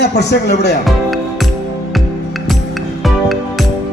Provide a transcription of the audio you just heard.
പ്രശ്നങ്ങൾ എവിടെയാണ്?